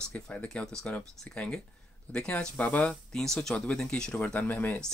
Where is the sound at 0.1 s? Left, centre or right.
Centre.